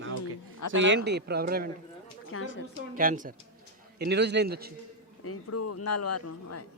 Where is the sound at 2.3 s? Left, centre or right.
Left.